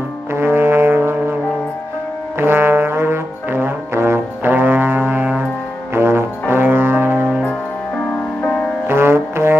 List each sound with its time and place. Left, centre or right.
0.3 s music: right
2.3 s music: right
8.8 s music: right